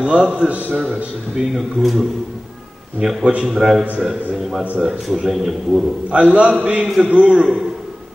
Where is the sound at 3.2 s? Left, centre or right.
Right.